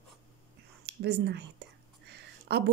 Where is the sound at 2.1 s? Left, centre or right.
Right.